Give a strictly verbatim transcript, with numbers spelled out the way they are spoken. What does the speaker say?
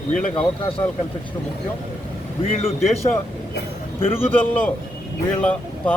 వీళ్ళకి అవకాశాలు కల్పించడం ముఖ్యం. వీళ్ళు దేశ పెరుగుదలలో వీళ్ళ.